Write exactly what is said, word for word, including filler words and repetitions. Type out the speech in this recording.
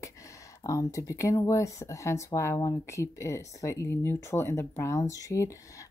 Um, to begin with, hence why I want to keep it slightly neutral in the brown shade.